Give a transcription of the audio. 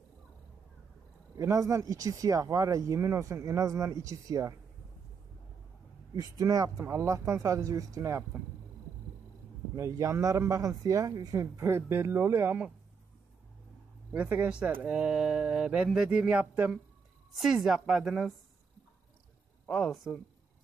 En azından içi siyah var ya, yemin olsun en azından içi siyah. Üstüne yaptım. Allah'tan sadece üstüne yaptım. Yanlarım bakın siyah. Belli oluyor ama. Neyse gençler, ben dediğimi yaptım. Siz yapmadınız. Olsun.